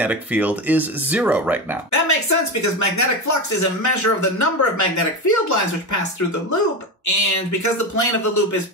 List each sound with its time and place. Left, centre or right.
0.0 s speech: centre
1.9 s speech: left
7.1 s speech: left